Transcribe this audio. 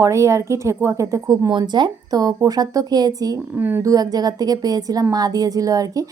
পরেই আর কি ঠেকুয়া খেতে খুব মন চায়। তো প্রসাদ তো খেয়েছি, দু এক জায়গার থেকে পেয়েছিলাম, মা দিয়েছিল আর কি।